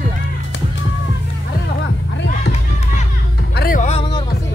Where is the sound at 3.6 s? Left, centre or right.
Left.